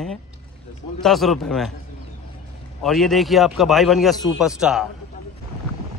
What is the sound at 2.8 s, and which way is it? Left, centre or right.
Speech, centre.